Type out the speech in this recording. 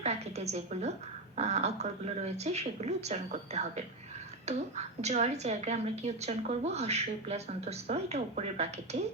ব্র্যাকেটে যেগুলো অক্ষরগুলো রয়েছে সেগুলো উচ্চারণ করতে হবে। তো জয়ের জায়গায় আমরা কি উচ্চারণ করব? হ্রস্বই প্লাস অন্তঃস্থ, এটা উপরের ব্র্যাকেটে।